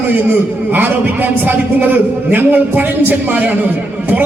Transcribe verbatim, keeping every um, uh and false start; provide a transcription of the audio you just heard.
എന്ന് ആരോപിക്കാൻ സാധിക്കുന്നത്? ഞങ്ങൾ പഴഞ്ചന്മാരാണ്.